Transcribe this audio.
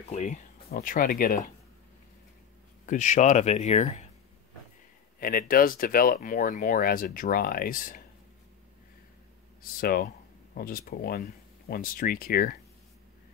I'll try to get a good shot of it here. And it does develop more and more as it dries. So I'll just put one streak here.